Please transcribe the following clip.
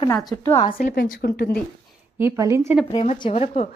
నా చుట్టూ ఆశలు పెంచుకుంటుంది. ఈ ఫలించిన ప్రేమ చివరకు.